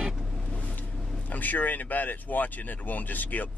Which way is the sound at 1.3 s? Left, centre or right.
Left.